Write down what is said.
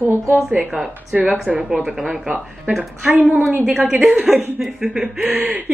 高校生か中学生の頃とかなんか買い物に出かけてた気する。